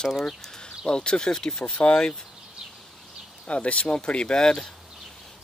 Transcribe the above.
Seller. Well, $2.50 for 5. They smell pretty bad.